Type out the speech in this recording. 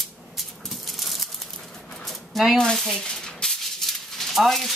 Now you want to take all your